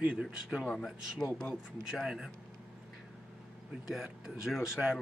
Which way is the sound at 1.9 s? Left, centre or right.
Centre.